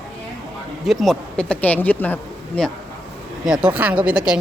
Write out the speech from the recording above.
ยึดหมดเป็นตะแกรงยึดนะครับ เนี่ยตัวข้างก็เป็นตะแกรง